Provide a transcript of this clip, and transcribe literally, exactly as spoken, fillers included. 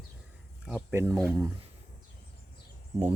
เอาเป็นมุม มุม